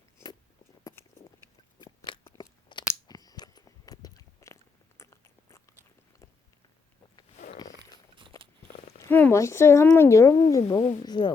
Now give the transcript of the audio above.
한번 맛있어요. 한번 여러분들 먹어보세요.